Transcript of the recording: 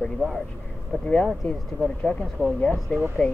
Pretty large. But the reality is, to go to trucking school, yes, they will pay.